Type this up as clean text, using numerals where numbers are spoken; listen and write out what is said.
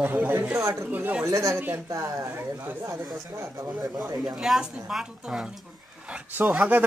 Filter water ಕುಡಿದ್ರೆ ಒಳ್ಳೇದಾಗುತ್ತೆ ಅಂತ ಹೇಳ್ತಿದ್ರು, ಅದಕ್ಕೋಸ್ಕರ ತಗೊಬೇಕು ಅಂತ ಐಡಿಯಾ. ಸೊ ಹಾಗಾದ್ರೆ.